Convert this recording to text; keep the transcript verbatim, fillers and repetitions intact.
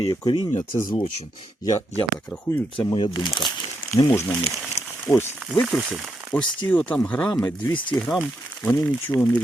Коріння, це злочин. Я, я так рахую, це моя думка. Не можна мити. Ось, витрусив, ось ті отам грами, двісті грам, вони нічого не.